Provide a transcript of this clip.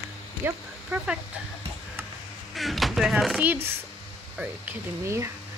Yep, perfect. Do I have seeds? Are you kidding me?